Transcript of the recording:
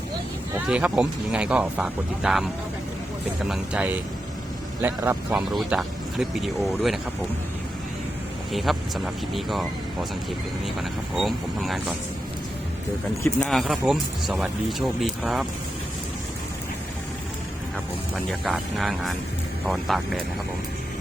โอเคครับผมยังไงก็ฝากกดติดตาม เป็นกำลังใจ และรับความรู้จากคลิปวิดีโอด้วยนะครับผม โอเคครับสำหรับคลิปนี้ก็ขอสังเกตเพียงเท่านี้ก่อนนะครับผมผมทำงานก่อน เจอกันคลิปหน้าครับผม สวัสดีโชคดีครับ ครับผมบรรยากาศหน้างานตอนตากแดดนะครับผม